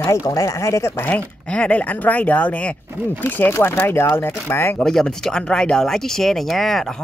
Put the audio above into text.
Đây, còn đây là ai đây các bạn? À, đây là anh Rider nè. Ừ, chiếc xe của anh Rider nè các bạn. Rồi bây giờ mình sẽ cho anh Rider lái chiếc xe này nha. Đó.